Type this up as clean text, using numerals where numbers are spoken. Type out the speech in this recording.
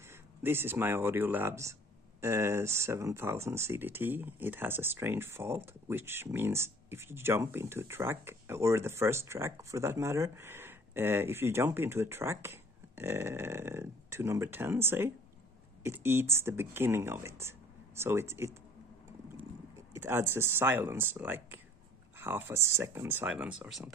This is my Audiolabs 7000 CDT. It has a strange fault, which means if you jump into a track, or the first track for that matter, if you jump into a track to number 10, say, it eats the beginning of it. So it adds a silence, like half a second silence or something.